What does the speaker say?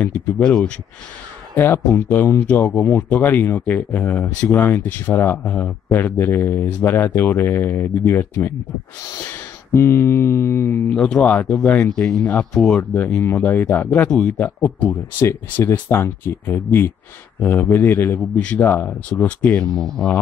Più veloci. E appunto è un gioco molto carino che sicuramente ci farà perdere svariate ore di divertimento. Lo trovate ovviamente in Upworld in modalità gratuita, oppure se siete stanchi di vedere le pubblicità sullo schermo a